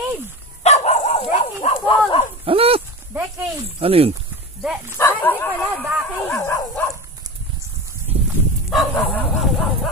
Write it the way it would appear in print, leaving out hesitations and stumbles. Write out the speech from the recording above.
Decade Falls. Ano? Decade. Ano yun? Ay, hindi pala. Decade.